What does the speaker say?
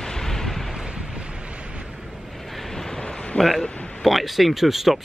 Well, that bite seemed to have stopped.